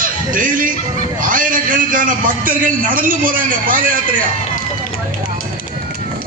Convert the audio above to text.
Daily ஆயிரக்கணக்கான பக்தர்கள் நடந்து போறாங்க பாத யாத்திரையா.